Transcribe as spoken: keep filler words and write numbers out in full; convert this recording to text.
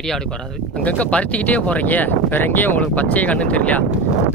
பெரிய ஆடுக்கு வராது. அங்கங்கே பருத்திக்கிட்டே போகிறீங்க, வேற எங்கேயும் உங்களுக்கு பச்சையை கண்ணுன்னு தெரியலையா?